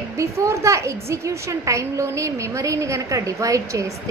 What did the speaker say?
Before the execution టైంలోనే మెమరీని కనుక డివైడ్ చేస్తే.